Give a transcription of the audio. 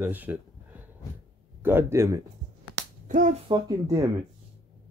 That shit. God damn it. God fucking damn it.